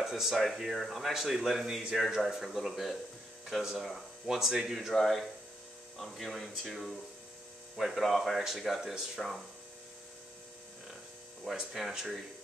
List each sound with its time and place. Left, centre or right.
0.0 s speech: centre
4.7 s speech: centre
11.4 s speech: centre